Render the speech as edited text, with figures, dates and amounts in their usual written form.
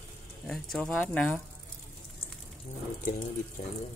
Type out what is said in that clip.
Ê, cho phát nào. Ok, nó đi.